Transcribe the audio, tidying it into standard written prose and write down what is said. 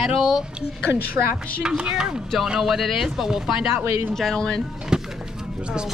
Metal contraption here. Don't know what it is, but we'll find out, ladies and gentlemen.